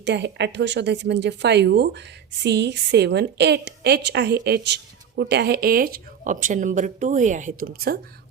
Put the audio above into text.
ते आहे आठवं शोधायचं म्हणजे 5, 6, 7, 8. H आहे. एच कुठे आहे? H option number 2 हे आहे तुमचं.